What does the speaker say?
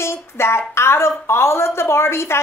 Think that out of all of the Barbie